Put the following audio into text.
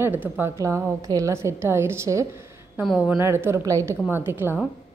எடுத்து பார்க்கலாம். ஓகே, எல்லாம் செட் ஆயிடுச்சு. நம்ம ஒவ்வொன்றா எடுத்து ஒரு பிளேட்டுக்கு மாற்றிக்கலாம்.